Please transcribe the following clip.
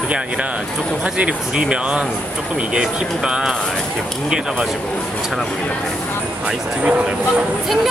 그게 아니라 조금 화질이 구리면 조금 이게 피부가 이렇게 뭉개져가지고 괜찮아 보이는데 아이스티 좀 레몬.